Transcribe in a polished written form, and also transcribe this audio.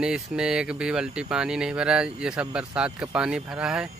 इसमें एक भी बाल्टी पानी नहीं भरा, ये सब बरसात का पानी भरा है।